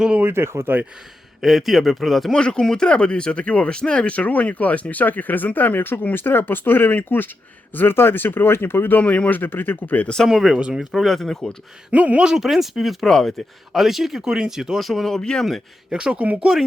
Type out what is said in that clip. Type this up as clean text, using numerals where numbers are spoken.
Головою тих хватає. Ті, аби продати. Може, кому треба, дивіться, такі о, вишневі, червоні, класні, всякі хризантеми. Якщо комусь треба, по 100 гривень кущ, звертайтеся в приватні повідомлення, можете прийти купити. Самовивозом відправляти не хочу. Ну, можу, в принципі, відправити, але тільки корінці, того, що воно об'ємне. Якщо кому корінь.